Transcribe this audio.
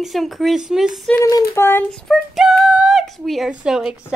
Some Christmas cinnamon buns for dogs. We are so excited.